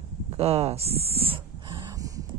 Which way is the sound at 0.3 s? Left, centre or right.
Right.